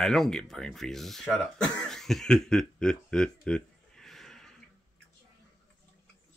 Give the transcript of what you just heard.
I don't get brain freezes. Shut up.